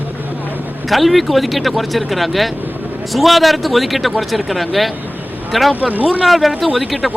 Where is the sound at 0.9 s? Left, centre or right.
Centre.